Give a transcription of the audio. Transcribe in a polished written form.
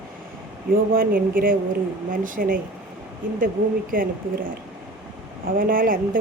யோவான் என்கிற ஒரு மனுஷனை இந்த பூமிக்கு அனுப்புகிறார். அவனால் அந்த.